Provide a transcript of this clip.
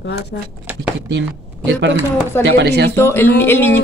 Casa. ¿Y qué tiene? ¿Qué Es para... pasado? ¿Te aparecías tú? El niñito.